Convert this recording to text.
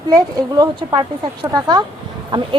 Plate, এগুলো হচ্ছে per piece 100 টাকা। আমি।